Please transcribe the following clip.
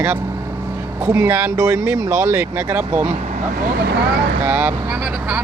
ครับ คุมงานโดยมิ่มล้อเหล็กนะครับผม ครับผมสวัสดีครับ ครับ งานมาตรฐาน